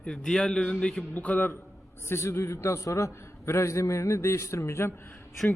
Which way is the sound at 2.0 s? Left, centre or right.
Left.